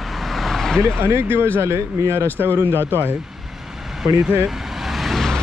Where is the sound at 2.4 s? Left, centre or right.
Right.